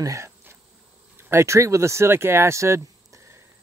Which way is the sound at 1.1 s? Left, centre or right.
Right.